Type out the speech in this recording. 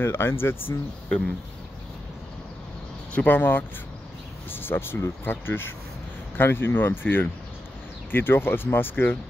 Einsetzen im Supermarkt. Das ist absolut praktisch. Kann ich Ihnen nur empfehlen. Geht doch als Maske.